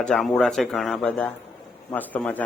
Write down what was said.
જાંબુડા છે ઘણા બધા, મસ્ત મજા.